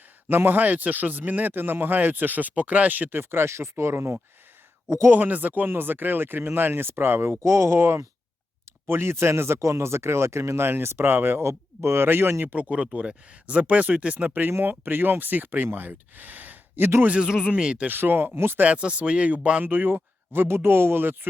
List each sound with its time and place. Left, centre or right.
0.3 s speech: right
0.6 s speech: right
2.0 s speech: right
5.1 s speech: right
5.6 s speech: right
12.7 s speech: right
14.7 s speech: right
17.2 s speech: centre
17.8 s speech: right
18.6 s speech: right
19.6 s speech: right